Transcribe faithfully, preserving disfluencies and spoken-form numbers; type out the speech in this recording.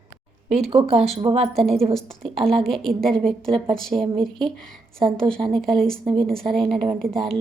వీరికి ఒక శుభవార్త అనేది వస్తుంది. అలాగే ఇద్దరు వ్యక్తుల పరిచయం వీరికి సంతోషాన్ని కలిగిస్తుంది. వీరిని సరైనటువంటి దారిలో.